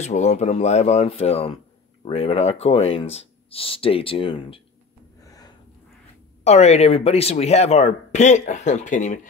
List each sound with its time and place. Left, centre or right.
0.0 s speech: left
5.2 s snort: centre
6.4 s speech: left